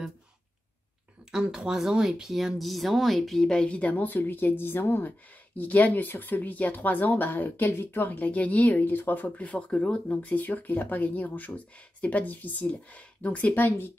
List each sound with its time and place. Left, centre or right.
1.5 s speech: centre
3.4 s speech: centre
3.9 s speech: left
5.6 s speech: left